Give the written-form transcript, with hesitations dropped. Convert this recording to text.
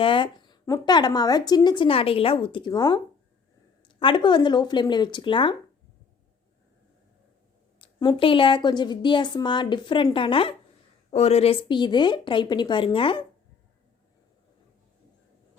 முட்டை அடமாவை சின்ன சின்ன அடைகளாக ஊற்றிக்குவோம். அடுப்பை வந்து லோ ஃப்ளேமில் வச்சுக்கலாம். முட்டையில் கொஞ்சம் வித்தியாசமாக டிஃப்ரெண்ட்டான ஒரு ரெசிபி இது, ட்ரை பண்ணி பாருங்கள்.